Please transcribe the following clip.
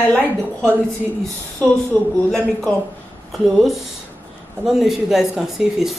I like the quality, is so, so good. Let me come close. I don't know if you guys can see if it's